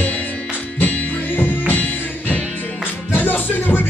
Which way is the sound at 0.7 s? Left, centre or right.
Left.